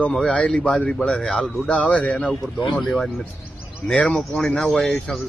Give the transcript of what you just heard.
હવે આયેલી બાજરી બળે છે. હાલ ડોડા આવે છે, એના ઉપર દોણો લેવાની નથી. નહેરમાં પાણી ના હોય એ હિસાબે.